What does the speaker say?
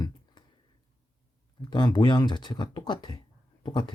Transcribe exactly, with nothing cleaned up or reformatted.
일단 모양 자체가 똑같아. 똑같아.